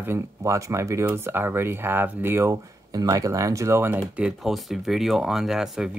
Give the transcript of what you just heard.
Haven't watched my videos, I already have Leo and Michelangelo, and I did post a video on that. So if